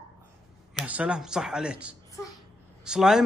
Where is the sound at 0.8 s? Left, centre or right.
Centre.